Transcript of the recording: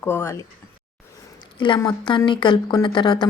ఇలా మొత్తాన్ని కలుపుకున్న తర్వాత.